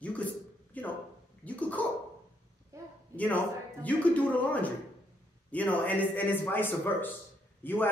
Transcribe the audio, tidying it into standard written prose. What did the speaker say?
You could cook. Yeah. You could do the laundry. And it's vice versa. You